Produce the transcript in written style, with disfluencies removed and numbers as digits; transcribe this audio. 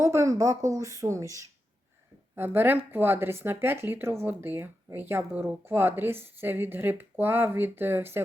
Робимо бакову суміш. Беремо квадріс на 5 літрів води. Я беру квадріс, це від грибка, від всякого.